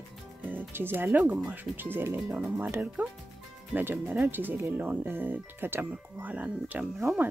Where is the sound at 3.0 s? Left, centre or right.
Right.